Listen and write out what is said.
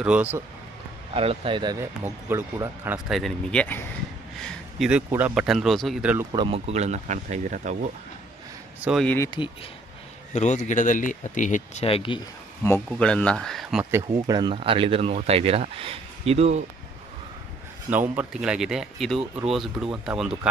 Rose ಅರಳ್ತಾ ಇದ್ದಾವೆ, ಮೊಗ್ಗುಗಳು ಕೂಡ ಕಾಣಿಸ್ತಾ ಇದೆ ನಿಮಗೆ. ಇದು ಕೂಡ ಬಟನ್ ರೋಸು, ಇದರಲ್ಲೂ ಕೂಡ ಮೊಗ್ಗುಗಳನ್ನು ಕಾಣ್ತಾ ಇದ್ದೀರಾ ತಾವು. ಸೊ ಈ ರೀತಿ ರೋಸ್ ಗಿಡದಲ್ಲಿ ಅತಿ ಹೆಚ್ಚಾಗಿ ಮೊಗ್ಗುಗಳನ್ನು ಮತ್ತು ಹೂಗಳನ್ನು ಅರಳಿದ್ರೆ ನೋಡ್ತಾ ಇದ್ದೀರಾ. ಇದು ನವಂಬರ್ ತಿಂಗಳಾಗಿದೆ. ಇದು ರೋಸ್ ಬಿಡುವಂಥ ಒಂದು ಕಾಲ.